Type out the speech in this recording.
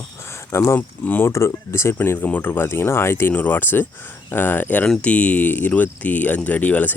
நம்ம motor decide பண்ணியிருக்க motor பார்த்திங்கன்னா 1500 வாட்ஸு, 225 அடி வேலை.